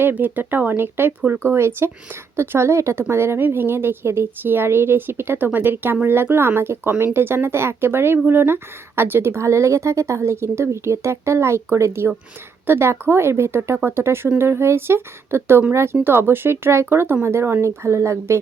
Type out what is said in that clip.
এর ভেতরটা অনেকটাই ফুলকো হয়েছে। তো চলো এটা তোমাদের আমি ভেঙে দেখিয়ে দিচ্ছি। আর এই রেসিপিটা তোমাদের কেমন লাগলো আমাকে কমেন্টে জানাতে একেবারেই ভুলো না। আর যদি ভালো লেগে থাকে তাহলে কিন্তু ভিডিওতে একটা লাইক করে দিও। তো দেখো এর ভেতরটা কতটা সুন্দর হয়েছে। তো তোমরা কিন্তু অবশ্যই ট্রাই করো, তোমাদের অনেক ভালো লাগবে।